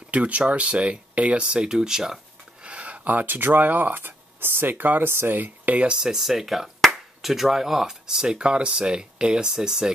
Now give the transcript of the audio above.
Ducharse, ella se ducha. To dry off, secarse, ella se seca. To dry off, secarse, ella se seca.